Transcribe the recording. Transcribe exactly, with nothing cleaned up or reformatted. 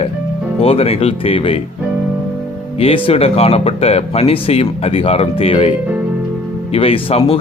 போதனைகள் தேவை. இயேசுவிடம் காணப்பட்ட பணி செய்யும் அதிகாரம் தேவை. இவை சமூக.